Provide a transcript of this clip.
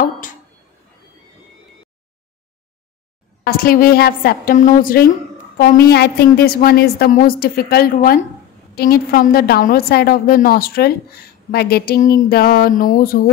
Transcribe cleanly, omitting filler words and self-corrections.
Lastly, we have septum nose ring. For me, I think this one is the most difficult one. Getting it from the downward side of the nostril by getting the nose hole.